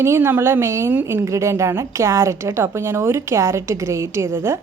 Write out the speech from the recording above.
ഇനി നമ്മൾ main ingredient ആണ് ക്യാരറ്റ് കേട്ടോ. അപ്പോൾ ഞാൻ ഒരു ക്യാരറ്റ് ഗ്രേറ്റ് ചെയ്തത്.